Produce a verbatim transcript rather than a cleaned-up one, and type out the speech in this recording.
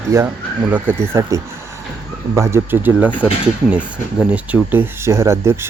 या मुलाखतीसाठी भाजपचे जिल्हा सरचिटणीस गणेश चिवटे, शहराध्यक्ष.